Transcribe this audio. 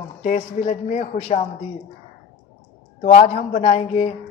Test village में खुश आमदीद। तो आज हम बनाएंगे।